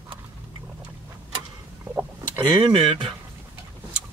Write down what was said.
In it.